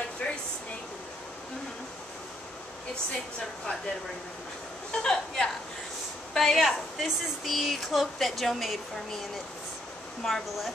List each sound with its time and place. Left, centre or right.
0.2 s a sound: centre
5.0 s a woman's voice: centre
10.2 s speech: centre